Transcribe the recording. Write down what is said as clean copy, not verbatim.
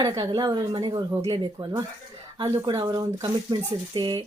ಮಾಡೋಕ್ಕಾಗಲ್ಲ, ಅವ್ರವ್ರ ಮನೆಗೆ ಅವ್ರು ಹೋಗಲೇಬೇಕು ಅಲ್ವಾ? ಅಲ್ಲೂ ಕೂಡ ಅವರ ಒಂದು ಕಮಿಟ್ಮೆಂಟ್ಸ್ ಇರುತ್ತೆ.